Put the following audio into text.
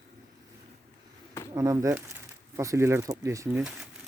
Anam da fasulyeleri topluyor şimdi.